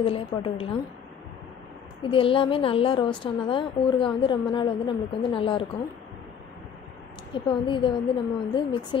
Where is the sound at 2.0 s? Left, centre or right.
Left.